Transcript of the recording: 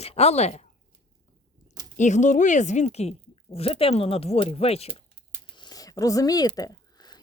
Але ігнорує дзвінки. Вже темно на дворі, вечір. Розумієте?